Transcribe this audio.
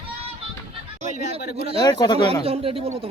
এই কথা কই না।